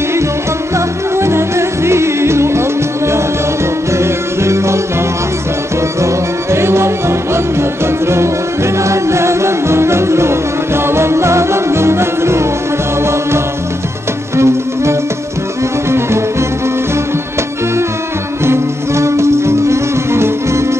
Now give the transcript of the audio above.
الله وأنا دخيله الله. يا ضيف ضيف الله عحساب الروح، اي والله ما بنرضى تروح من عنا، ما بنرضى تروح، لا والله ما بنرضى تروح، لا والله.